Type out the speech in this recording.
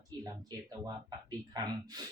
khīlaṃ chetvā palighaṃ,